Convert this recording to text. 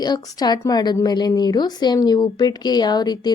Start ಮಾಡಿದ್ಮೇಲೆ ನೀರು same ನೀವು ಉಪ್ಪಿಟ್ಟಿಗೆ ಯಾವ ರೀತಿ.